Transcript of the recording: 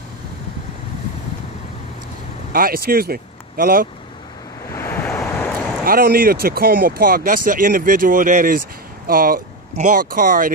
Excuse me. Hello? I don't need a Takoma Park. That's the individual that is marked car.